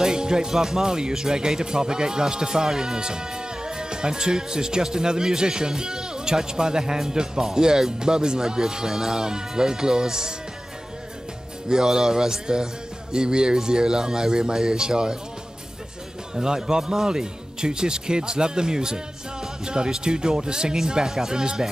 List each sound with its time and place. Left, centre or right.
0.0 s speech: centre
11.7 s a man's voice: centre
16.3 s speech: centre